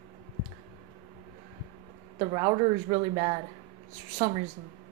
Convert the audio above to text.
The router is really bad for some reason.